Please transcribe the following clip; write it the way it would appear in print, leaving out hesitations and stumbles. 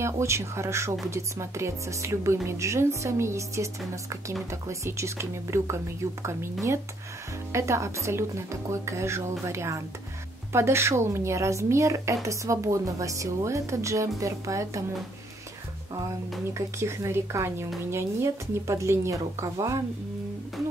Очень хорошо будет смотреться с любыми джинсами, естественно, с какими-то классическими брюками, юбками нет. Это абсолютно такой casual вариант. Подошел мне размер, это свободного силуэта джемпер, поэтому никаких нареканий у меня нет, ни по длине рукава. Ну,